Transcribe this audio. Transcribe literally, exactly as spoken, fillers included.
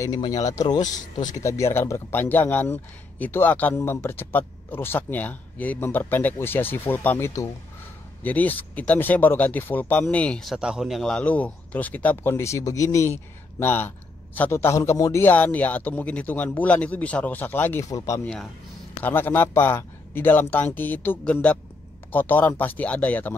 Ini menyala terus, terus kita biarkan berkepanjangan, itu akan mempercepat rusaknya, jadi memperpendek usia si fuel pump itu. Jadi kita misalnya baru ganti fuel pump nih setahun yang lalu, terus kita kondisi begini. Nah, satu tahun kemudian ya, atau mungkin hitungan bulan itu bisa rusak lagi fuel pumpnya. Karena kenapa? Di dalam tangki itu gendap kotoran pasti ada ya teman.